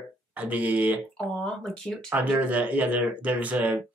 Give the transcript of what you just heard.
the Aw, like cute. Under the, yeah, there's a